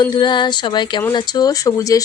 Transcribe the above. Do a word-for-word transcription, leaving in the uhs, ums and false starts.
বন্ধুরা, সবাই কেমন আছো? সবুজের।